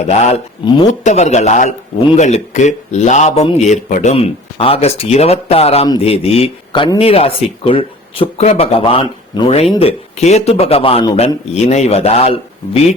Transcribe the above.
மூத்தவர்களால் உங்களுக்கு லாபம் ஏற்படும். ஆகஸ்ட் 26ஆம் தேதி கன்னிராசிக்குள் சுக்கிர பகவான் நுழைந்து கேது பகவானுடன் இணைவதால்.